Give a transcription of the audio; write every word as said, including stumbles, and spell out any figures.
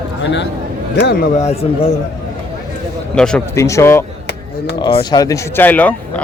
দেন না ভাই, আইসেন বাজার। দর্শক, তিনশো সাড়ে তিনশো চাইলো।